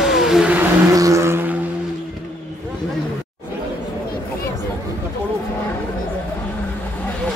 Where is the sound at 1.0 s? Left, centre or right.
Right.